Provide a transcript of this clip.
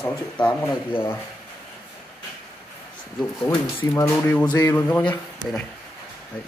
6,8 triệu. Con này thì sử dụng cấu hình Shimano Deore luôn các bác nhé. Đây này. Đấy,